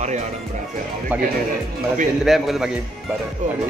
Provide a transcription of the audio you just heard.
හරි ආඩම්බරයි අපේ. මගේ මට දෙන්න බෑ මොකද මගේ බර අඩුයි.